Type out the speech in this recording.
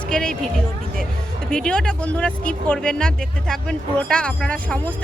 আজকের এই ভিডিওটিতে। তো ভিডিওটা বন্ধুরা স্কিপ করবেন না, দেখতে থাকবেন পুরোটা। আপনারা সমস্ত।